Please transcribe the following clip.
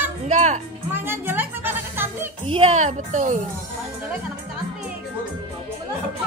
Enggak. Emaknya jelek tapi anaknya cantik. Iya, betul. Emaknya jelek anaknya cantik.